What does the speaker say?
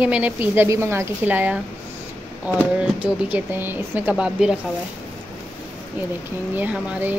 ये मैंने पिज़्ज़ा भी मंगा के खिलाया और जो भी कहते हैं इसमें कबाब भी रखा हुआ है। ये देखें, ये हमारे।